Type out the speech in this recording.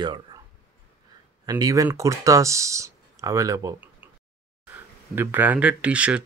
And even kurtas available. The branded t-shirt.